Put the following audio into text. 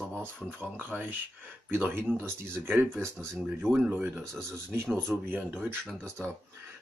War es von Frankreich wieder hin, dass diese Gelbwesten, das sind Millionen Leute, es ist nicht nur so wie hier in Deutschland, dass da